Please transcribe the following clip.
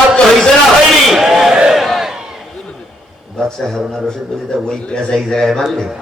হয়েছে না হয়নি? বাদশাহ হারুন রশিদ বলছে, ওই পেঁচা এই জায়গায় মারলি?